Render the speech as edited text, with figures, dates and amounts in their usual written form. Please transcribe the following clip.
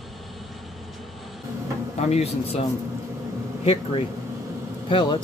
I'm using some hickory pellets.